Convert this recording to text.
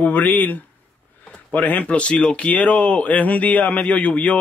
Cubrir. Por ejemplo, si lo quiero, es un día medio lluvioso.